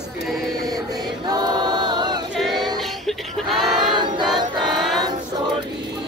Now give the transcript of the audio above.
Que de noche anda tan solita.